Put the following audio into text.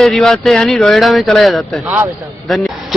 रिवाज से यानी रोहिड़ा में चलाया जाता है। हाँ। धन्यवाद।